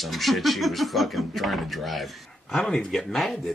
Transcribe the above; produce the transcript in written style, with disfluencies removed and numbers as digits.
Some shit she was fucking trying to drive. I don't even get mad that